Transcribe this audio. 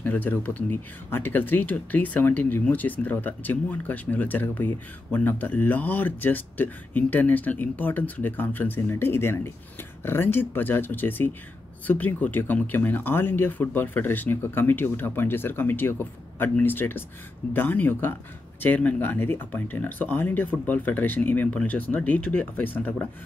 కాశ్మీర్లో జరగబోతుంది. Article 317 remove చేసిన తర్వాత జమ్మూ అండ్ కాశ్మీర్లో జరగబోయే one of the largest international importance ఉండే కాన్ఫరెన్స్ ఏంటంటే ఇదేనండి. రంజిత్ బజాజ్ వచ్చేసి సుప్రీంకోర్టు యొక్క ముఖ్యమైన all India football federation యొక్క కమిటీ ఒకటి అపాయింట్ చేశారు. కమిటీ యొక్క అడ్మినిస్ట్రేటర్స్ దాని యొక్క చైర్మన్గా అనేది అపాయింట్ అయినారు. So all India football federation ఏమేం పనులు చేస్తుందో day to day affairs అంతా కూడా.